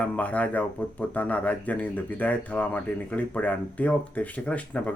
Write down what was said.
મહારાજાઓ પોતપોતાના રાજ્યની અંદર વિદાય થવા માટે નીકળી પડ્યા અને તે વખતે શ્રી કૃષ્ણ.